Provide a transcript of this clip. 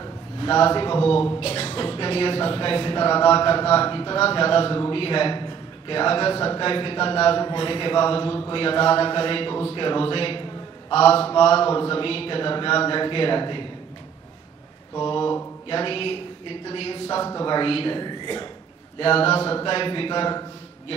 लाजिम हो उसके लिए सदका फितर अदा करना इतना ज़्यादा ज़रूरी है कि अगर सदका फितर लाजिम होने के बावजूद कोई अदा न करे तो उसके रोज़े आसमान और ज़मीन के दरमियान लटके रहते हैं। तो यानी इतनी सख्त वईद है, लिहाजा सदका फितर। ये।